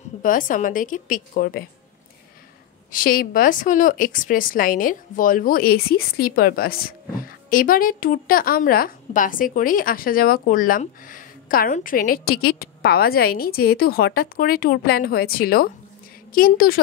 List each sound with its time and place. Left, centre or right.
0.2 s a woman's voice: left
2.9 s a woman's voice: left